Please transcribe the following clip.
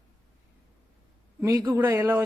మీకు కూడా ఎలా